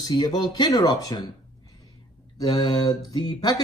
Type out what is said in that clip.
See a volcano eruption. The package.